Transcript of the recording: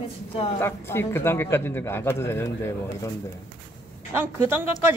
진짜 딱히 그 단계까지는 안 가도 되는데 뭐 이런데. 난 그 단계까지.